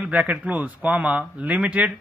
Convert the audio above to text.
bracket close, comma, limited.